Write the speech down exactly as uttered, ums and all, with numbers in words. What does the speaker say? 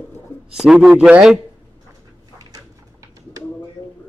C B J. All the way over.